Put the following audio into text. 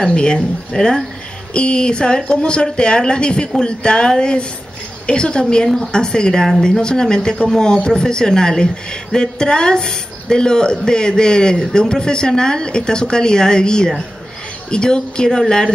También, ¿verdad? Y saber cómo sortear las dificultades, eso también nos hace grandes, no solamente como profesionales. Detrás de un profesional está su calidad de vida. Y yo quiero hablar.